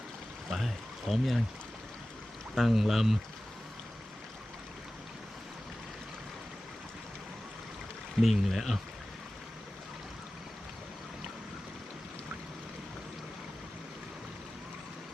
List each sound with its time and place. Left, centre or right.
0.5 s speech: centre
2.6 s speech: centre
8.2 s speech: centre